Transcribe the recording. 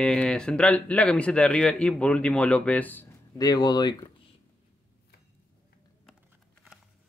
Central, la camiseta de River y por último López de Godoy Cruz.